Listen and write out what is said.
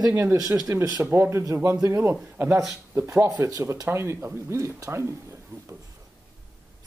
In this system is subordinate to one thing alone, and that's the profits of a tiny, really a tiny group of.